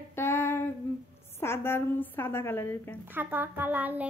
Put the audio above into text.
একটা সাদা কালারের প্যান্ট। সাদা কালারের।